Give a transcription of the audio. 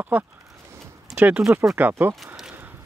Qua. Cioè, è tutto sporcato?